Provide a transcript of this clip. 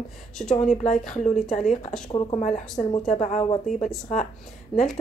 شجعوني ب like، خلوا لي تعليق. أشكركم على حسن المتابعة وطيب الإصغاء.